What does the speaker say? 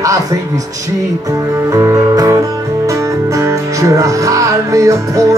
I think he's cheap. Should I hire me a poor